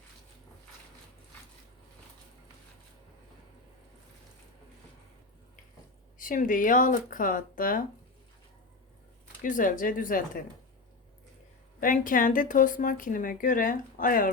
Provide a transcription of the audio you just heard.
Şimdi yağlı kağıtta güzelce düzeltelim. Ben kendi tost makineme göre ayarladım.